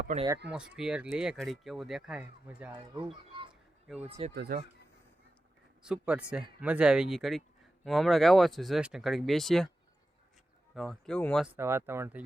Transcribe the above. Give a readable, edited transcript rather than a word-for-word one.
આપણે એટમોસ્ફિયર લઈએ ઘડીક, કેવું દેખાય, મજા આવે એવું એવું છે. તો જો, સુપર છે, મજા આવી ગઈ ઘડીક. હું હમણાં આવ્યો છું જસ્ટ, ઘડીક બેસીએ. તો કેવું મસ્ત વાતાવરણ થઈ ગયું.